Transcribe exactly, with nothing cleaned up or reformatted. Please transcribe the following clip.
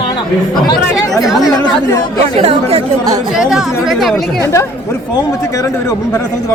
പക്ഷേ ഒരു ഫോം വെച്ച് കയറേണ്ടി വരുമോ മുൻ ഭരണസമിതി?